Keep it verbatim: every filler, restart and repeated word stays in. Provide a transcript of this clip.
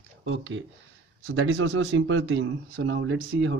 Okay, so that is also a simple thing. So now let's see how.